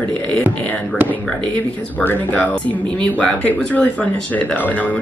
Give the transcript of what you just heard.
And we're getting ready because we're gonna go see Mimi Webb. It was really fun yesterday though, and then we went